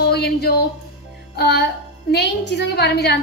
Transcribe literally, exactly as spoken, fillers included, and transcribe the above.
यानी जो नई चीज़ों के बारे में जानते।